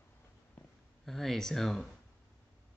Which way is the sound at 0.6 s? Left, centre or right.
Left.